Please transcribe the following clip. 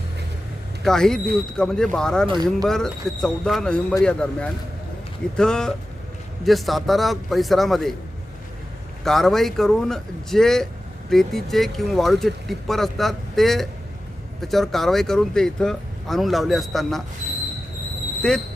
काही दिवस का म्हणजे 12 नोव्हेंबर ते 14 नोव्हेंबर या दरम्यान इथं जे सातारा परिसरामध्ये कारवाई करून जे रेतीचे किंवा वाळूचे टिप्पर असतात, ते त्याच्यावर कारवाई करून ते इथं आणून लावले असताना ते.